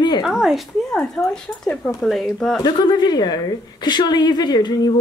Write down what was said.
In? Oh, yeah, I thought I shut it properly, but... Look on the video, because surely you videoed when you